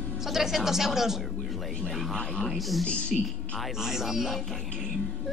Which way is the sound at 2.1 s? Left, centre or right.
Centre.